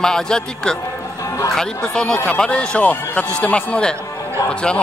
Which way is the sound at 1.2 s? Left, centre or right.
Left.